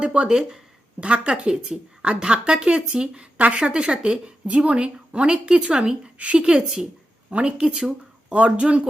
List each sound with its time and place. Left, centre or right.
0.0 s speech: right
0.3 s speech: centre
1.0 s speech: right
3.3 s speech: right
3.6 s speech: right
6.4 s speech: centre